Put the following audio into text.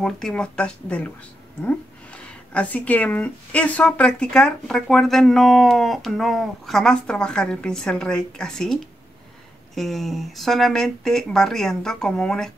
Últimos touch de luz. Así que eso, practicar. Recuerden no jamás trabajar el pincel rake así. Solamente barriendo como una